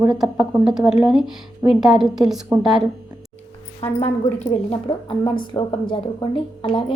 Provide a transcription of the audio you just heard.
కూడా తప్పకుండా త్వరలోనే వింటారు, తెలుసుకుంటారు. హనుమాన్ గుడికి వెళ్ళినప్పుడు హనుమాన్ శ్లోకం చదువుకోండి. అలాగే.